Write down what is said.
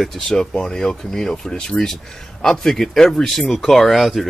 Set this up on the El Camino for this reason. I'm thinking every single car out there.